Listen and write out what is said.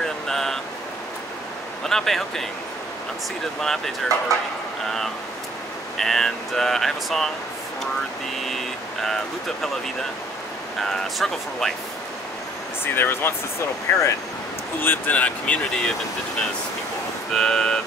In Lenapehoking, unceded Lenape territory, and I have a song for the Luta pela Vida, Struggle for Life. You see, there was once this little parrot who lived in a community of indigenous people. The